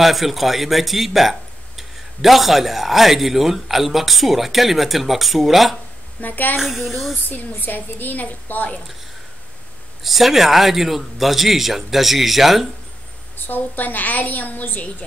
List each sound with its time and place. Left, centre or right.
0.0 s a man's voice: centre
6.2 s a woman's voice: left
6.6 s a man's voice: centre
7.2 s a woman's voice: left
10.0 s a man's voice: centre
13.5 s a woman's voice: left